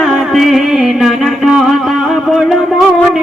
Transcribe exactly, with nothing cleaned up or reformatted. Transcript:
রাতে নানার কথা পড়ল মনে।